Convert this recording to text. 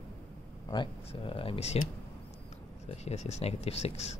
Alright, so I miss here. So here's is negative 6.